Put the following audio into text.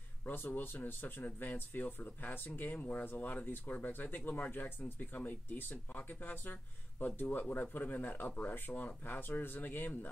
Russell Wilson is such an advanced feel for the passing game, whereas a lot of these quarterbacks, I think Lamar Jackson's become a decent pocket passer, but would I put him in that upper echelon of passers in the game? No.